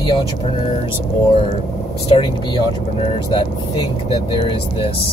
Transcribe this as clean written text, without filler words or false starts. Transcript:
Entrepreneurs or starting to be entrepreneurs that think that there is this